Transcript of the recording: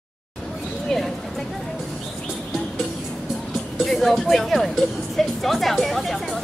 音乐来。我不会跳哎。左脚，左脚，左。